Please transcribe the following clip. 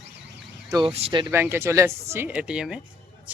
তো স্টেট ব্যাংকে চলে এসেছি এটিএমে।